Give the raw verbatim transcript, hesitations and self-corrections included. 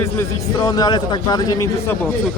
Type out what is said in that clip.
Z ich strony, ale to tak bardziej między sobą.